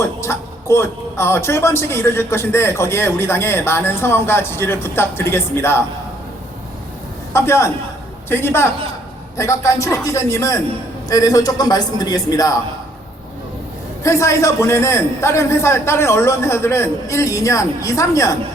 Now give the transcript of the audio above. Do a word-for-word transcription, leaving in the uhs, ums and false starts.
차- 곧 어, 출범식이 이루어질 것인데 거기에 우리 당의 많은 성원과 지지를 부탁드리겠습니다. 한편 제니박 백악관 출입기자님은 에 대해서 조금 말씀드리겠습니다. 회사에서 보내는 다른 회사, 다른 언론사들은 일, 이 년, 이, 삼 년.